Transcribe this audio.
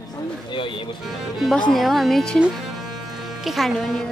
बस्ने हो हामी एकछिन। के खानु हो नि?